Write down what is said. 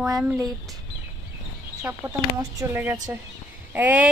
I am late. সব কটা মোষ চলে গেছে। এই।